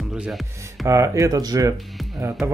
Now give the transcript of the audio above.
Друзья, этот же товар.